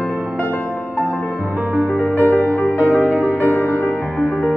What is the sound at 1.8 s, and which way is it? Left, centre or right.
Music, left.